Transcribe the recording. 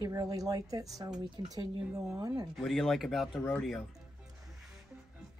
He really liked it, so we continue to go on. And What do you like about the rodeo?